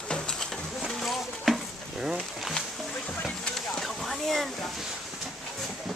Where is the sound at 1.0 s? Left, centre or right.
Centre.